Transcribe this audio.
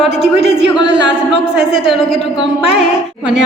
ইতিমধ্যে যিসকলে last blog চাইছে, তেওঁলোকেতো গম পায়। মানে।